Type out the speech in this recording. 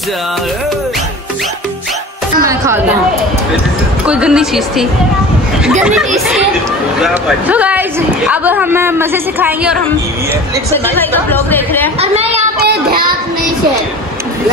मैं खा गया, कोई गंदी चीज थी। गंदी चीज थी। तो गाइस अब हम मजे से खाएंगे और हम भाई का ब्लॉग देख रहे हैं। और मैं यहाँ पे देहात में शहर।